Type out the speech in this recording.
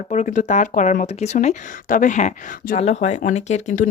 তারপরেও কিন্তু তার করার মতো কিছু নেই। তবে হ্যাঁ, ভালো হয় অনেকের কিন্তু।